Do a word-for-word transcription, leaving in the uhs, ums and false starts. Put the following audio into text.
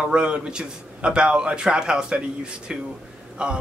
Road, which is about a trap house that he used to um,